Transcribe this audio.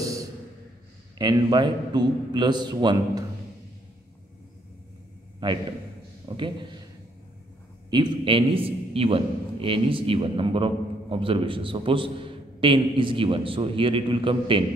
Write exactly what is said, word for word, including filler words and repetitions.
N by two plus one item. Okay, if n is even, n is even number of observations. Suppose ten is given, so here it will come ten.